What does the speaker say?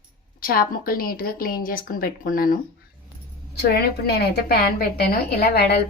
చేప ముక్కలు నీట్గా క్లీన్ చేసుకుని పెట్టుకున్నాను. చూడండి, ఇప్పుడు నేనైతే ప్యాన్ పెట్టాను. ఇలా వెడల్పు.